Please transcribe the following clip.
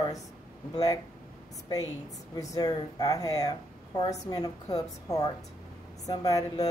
Black Spades, Reserve, I have. Horseman of Cups, Heart. Somebody loves.